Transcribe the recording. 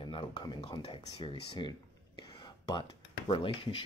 And that'll come in context very soon. But relationship.